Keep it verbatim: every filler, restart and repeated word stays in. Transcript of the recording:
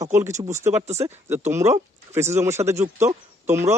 সকল কিছু বুঝতে পারতেছে যে তোমরাও ফেসিজমের সাথে যুক্ত, তোমরা।